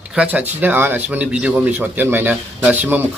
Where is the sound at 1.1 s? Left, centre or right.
Right.